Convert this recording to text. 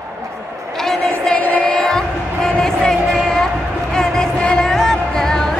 And they stay there, and they stay there, and they stay there up, down.